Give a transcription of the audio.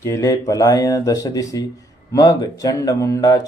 केले पलायन दशदिसी. मग चंडमुंडा.